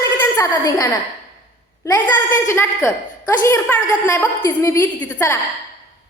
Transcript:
की त्यांचं आता धिंगाणा लय झालं, त्यांची नाटकं. कशी हिर पाडू देत नाही बघतीस मी बी इथे तिथं. चला.